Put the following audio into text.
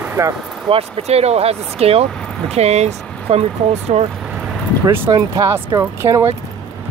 Now, Washington Potato has a scale. McCain's, Columbia Cold Store, Richland, Pasco, Kennewick.